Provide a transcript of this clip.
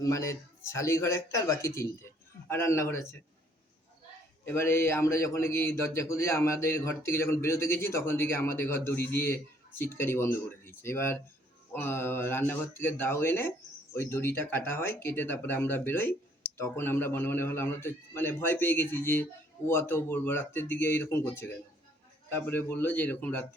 মানে শালির ঘর একটা আর বাকি তিনটে, আর রান্নাঘর আছে। এবারে আমরা যখন নাকি দরজা খুলে আমাদের ঘর থেকে যখন বেরোতে গেছি, তখন দেখি আমাদের ঘর দড়ি দিয়ে সিটকারি বন্ধ করে দিয়েছে। এবার রান্নাঘর থেকে দাও এনে ওই দড়িটা কাটা হয়, কেটে তারপরে আমরা বেরোই। তখন আমরা মনে মনে ভাবলাম, আমরা তো মানে ভয় পেয়ে গেছি যে ও অত বলবো রাত্রের দিকে এরকম করছে কেন। তারপরে বললো যে এরকম রাত্রে।